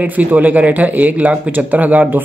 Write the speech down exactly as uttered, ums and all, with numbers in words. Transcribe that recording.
फी तोले का रेट है एक लाख पचहत्तर हज़ार दो।